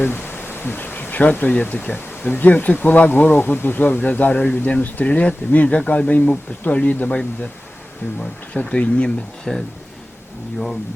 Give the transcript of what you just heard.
Що то є таке? Взяв цей кулак гороху, то що вже зараз людину стріляти? Він вже каже, йому пістолет давай буде. Ще той німець, ще його.